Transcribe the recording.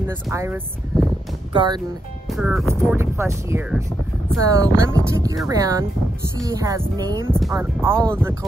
This iris garden for 40 plus years. So let me take you around. She has names on all of the